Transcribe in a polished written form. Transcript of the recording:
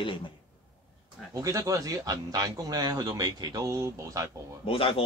你味。我記得嗰陣時銀彈弓咧，去到尾期都冇晒貨啊。冇晒貨。